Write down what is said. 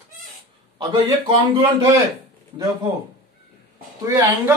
अगर ये कॉन्ग्रुएंट है देखो, तो ये एंगल।